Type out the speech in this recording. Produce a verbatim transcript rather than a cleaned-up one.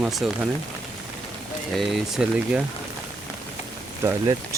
আছে ওখানে। এই ছেলে গিয়া টয়লেট।